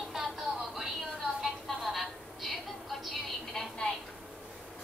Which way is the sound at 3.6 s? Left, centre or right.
Centre.